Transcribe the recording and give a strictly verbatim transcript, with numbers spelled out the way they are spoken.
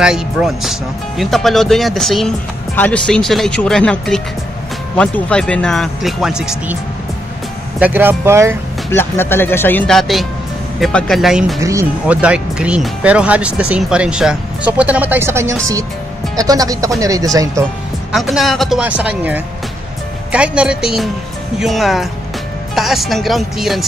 Bronze, no? Yung tapalodo niya, the same. Halos same sila itsura ng Click one two five and uh, Click one sixty. The grab bar, black na talaga siya. Yung dati, may pagka lime green o dark green. Pero halos the same pa rin siya. So punta naman tayo sa kanyang seat. Ito, nakita ko ni-redesign to. Ang nakakatuwa sa kanya, kahit na-retain yung uh, taas ng ground clearance.